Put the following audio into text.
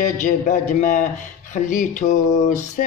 الدجاج بعد ما خليته.